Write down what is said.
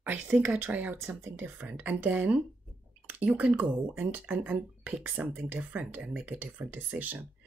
I think I try out something different. And then you can go and pick something different and make a different decision.